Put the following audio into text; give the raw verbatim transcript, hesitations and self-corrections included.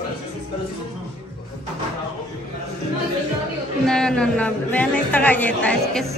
No, no, no. Vean esta galleta, es que es